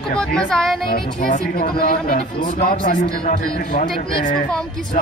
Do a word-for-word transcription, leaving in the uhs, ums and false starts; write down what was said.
को बहुत मज़ा आया, नई नई चीज़ें सीखने को मिली। हमने डिफरेंट स्लोप्स की, टेक्निक्स परफॉर्म की।